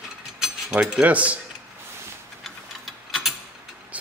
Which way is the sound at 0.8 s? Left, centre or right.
Centre.